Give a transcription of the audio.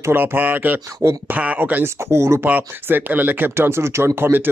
Phaa ke phaa okanye isikhulu phaa seqela leCape Town City, John Comitis.